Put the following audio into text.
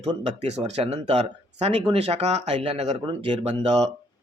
येथून 32 वर्षांनंतर स्थानिक गुन्हे शाखा अहिल्यानगरकडून जेरबंद.